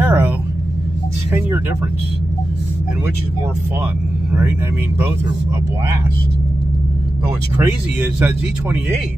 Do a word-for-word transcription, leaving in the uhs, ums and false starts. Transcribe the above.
ten year difference, and which is more fun, right? I mean, both are a blast. But what's crazy is that Z twenty-eight.